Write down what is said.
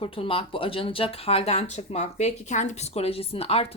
Kurtulmak, bu acınacak halden çıkmak, belki kendi psikolojisini artık.